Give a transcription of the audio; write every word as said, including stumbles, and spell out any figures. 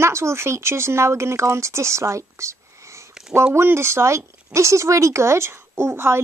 That's all the features, and now we're going to go on to dislikes. Well, one dislike, this is really good, all highly.